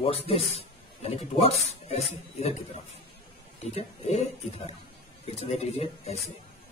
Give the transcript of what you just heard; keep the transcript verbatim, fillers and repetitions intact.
Towards this, यानी कि towards ऐसे इधर की तरफ, ठीक है, ए इधर, फिर से देख लीजिए ऐसे।